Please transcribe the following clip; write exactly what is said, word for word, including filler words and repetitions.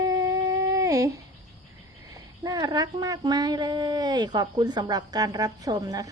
ย น่ารักมากมายเลย ขอบคุณสำหรับการรับชมนะคะ